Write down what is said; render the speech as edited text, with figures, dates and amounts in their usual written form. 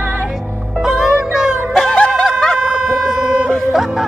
Oh no.